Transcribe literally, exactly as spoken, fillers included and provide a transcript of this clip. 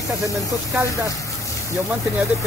Cementos Caldas y aún mantenía de